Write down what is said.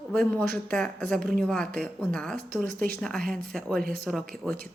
Ви можете забронювати у нас, туристична агенція Ольги Сороки Очі.